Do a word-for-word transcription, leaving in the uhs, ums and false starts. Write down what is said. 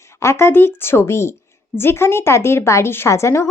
একাধিক ছবি, যেখানে তাদের বাড়ি সাজানো।